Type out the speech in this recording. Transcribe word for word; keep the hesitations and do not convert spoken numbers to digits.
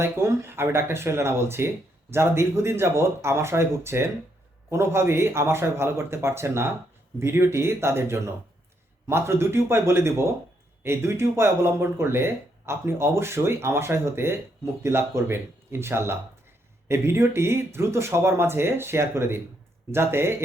আলাইকুম, আমি ডাক্তার সোহেল রানা বলছি। যারা দীর্ঘদিন যাবৎ আমাশয় ভুগছেন, কোনোভাবেই আমাশয় ভালো করতে পারছেন না, ভিডিওটি তাদের জন্য। মাত্র দুটি উপায় বলে দেব। এই দুইটি উপায় অবলম্বন করলে আপনি অবশ্যই আমাশয় হতে মুক্তি লাভ করবেন ইনশাল্লাহ। এই ভিডিওটি দ্রুত সবার মাঝে শেয়ার করে দিন, যাতে।